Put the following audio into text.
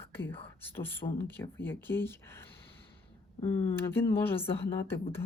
Легких стосунків, який він може загнати в